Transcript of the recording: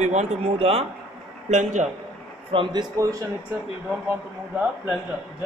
We want to move the plunger from this position itself. We don't want to move the plunger.